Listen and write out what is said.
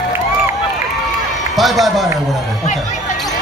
Bye, bye, bye, or whatever. Okay.